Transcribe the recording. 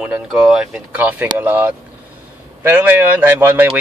Ko. I've been coughing a lot. Pero ngayon, I'm on my way.